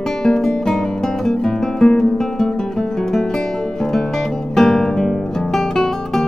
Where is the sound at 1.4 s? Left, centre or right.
Centre.